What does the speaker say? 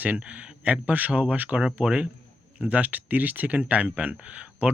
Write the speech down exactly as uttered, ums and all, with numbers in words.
একবার সহবাস করার পরে জাস্ট তিরিশ সেকেন্ড টাইম পান।